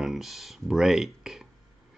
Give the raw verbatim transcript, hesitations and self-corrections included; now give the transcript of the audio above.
Break.